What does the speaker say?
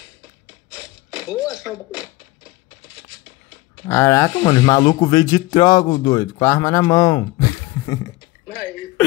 Boa, Samuel. Caraca, mano, os malucos veio de trogo, doido. Com a arma na mão. Aí.